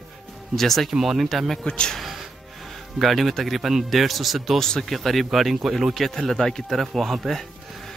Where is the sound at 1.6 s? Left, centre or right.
Centre.